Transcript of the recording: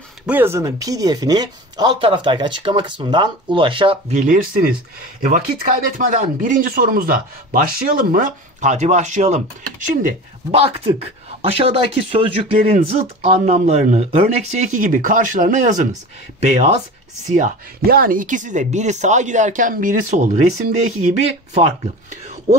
Bu yazının PDF'ini alt taraftaki açıklama kısmından ulaşabilirsiniz. Vakit kaybetmeden birinci sorumuzda başlayalım mı? Hadi başlayalım. Şimdi baktık. Aşağıdaki sözcüklerin zıt anlamlarını örnekteki gibi karşılarına yazınız. Beyaz, siyah. Yani ikisi de biri sağa giderken biri sol. Resimdeki gibi farklı. O